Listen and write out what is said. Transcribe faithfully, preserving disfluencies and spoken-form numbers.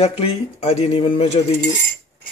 Exactly, I didn't even measure the.